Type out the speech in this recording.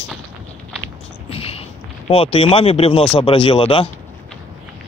О, ты и маме бревно сообразила, да?